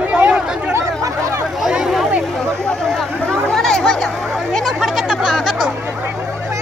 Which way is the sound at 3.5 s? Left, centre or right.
Centre.